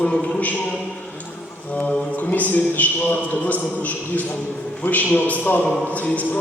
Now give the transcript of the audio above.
Порушення. Комісія дійшла до висновку, що дійсно вивчення обставин цієї справи.